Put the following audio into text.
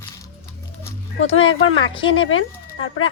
প্রথমে একবার মাখিয়ে নেবেন, তারপরে।